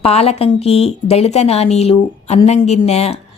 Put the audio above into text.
పాలకంకి, దళిత నానీలు, అన్నంగిన్నె.